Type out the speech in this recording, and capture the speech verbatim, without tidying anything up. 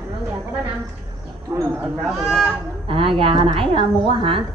Gà của bá Năm. À gà hồi nãy mua hả?